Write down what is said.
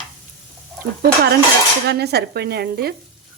ఉప్పు కారం కరెక్ట్గానే సరిపోయినాయండి.